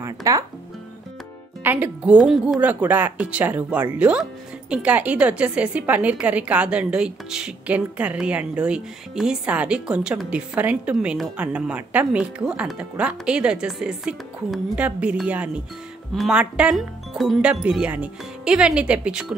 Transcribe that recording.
And గోంగూర కూడా ఇచ్చారు వాళ్ళు. ఇంకా ఇది వచ్చేసేసి పన్నీర్ కర్రీ కాదండోయ్, చికెన్ కర్రీ అండోయ్. ఈసారి కొంచెం డిఫరెంట్ మెను అన్నమాట మీకు అంతా కూడా. ఇది వచ్చేసేసి కుండ బిర్యానీ, మటన్ కుండ బిర్యానీ. ఇవన్నీ తెప్పించుకున్నాను.